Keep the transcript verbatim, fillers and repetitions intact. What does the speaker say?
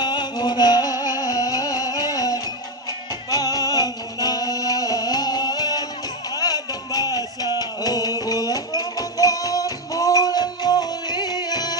Bangunan, bangunan, Padang basah. Bulan Ramadan, bulan mulia.